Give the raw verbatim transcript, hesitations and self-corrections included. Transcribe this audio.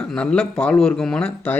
நல்ல பால் வர்க்கமான தாய்.